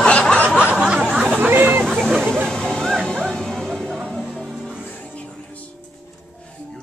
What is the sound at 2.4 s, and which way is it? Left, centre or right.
Music, centre.